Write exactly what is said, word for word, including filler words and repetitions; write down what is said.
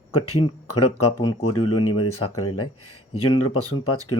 कठीण खडक कापून कोरीव लोणीमध्ये साकारलेला आहे. जुन्नरपासून पाच किलो.